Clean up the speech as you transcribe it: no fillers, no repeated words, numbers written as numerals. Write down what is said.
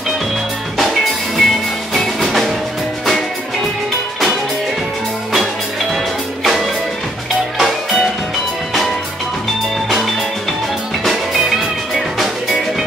(no speech)